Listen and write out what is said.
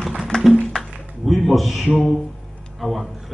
We must show our.